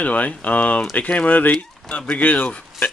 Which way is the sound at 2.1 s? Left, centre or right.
Left.